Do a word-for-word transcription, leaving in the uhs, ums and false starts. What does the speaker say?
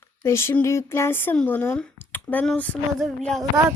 Ve şimdi yüklensin bunun. Ben o sırada biraz daha.